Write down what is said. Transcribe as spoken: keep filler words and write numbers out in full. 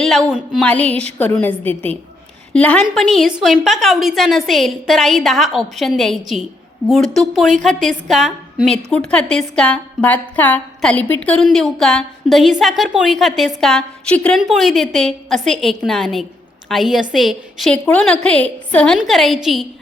लावून मालिश करूनच देते. लहानपणी स्वयंपाक आवडीचा नसेल तर आई दहा ऑप्शन द्यायची. गुडतूप पोळी खातेस का? मेथकूट खातेस का? भात खा, थालीपीठ करून देऊ का? दही साखर पोळी खातेस का? शिकरण पोळी देते, असे एक ना अनेक. आई असे शेकडो नखरे सहन करायची.